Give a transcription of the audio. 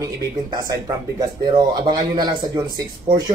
Ibibinta aside from bigas. Pero abangan nyo na lang sa June 6. For sure.